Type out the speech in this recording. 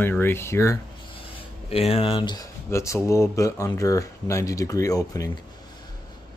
Right here, and that's a little bit under 90-degree opening.